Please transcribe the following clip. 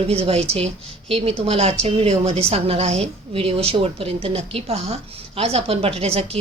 भिजवायचे हे मी तुम्हाला आजच्या व्हिडिओमध्ये सांगणार आहे. व्हिडिओ शेवटपर्यंत नक्की पहा. आज आपण बटाट्याचा किस.